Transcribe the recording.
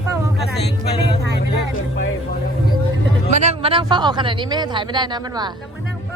เฝ้าขนาดนี้ไม่ได้ถ่ายไม่ได้ มานั่งเฝ้าออกขนาดนี้ไม่ให้ถ่ายไม่ได้นะมันว่า จะมานั่งเฝ้า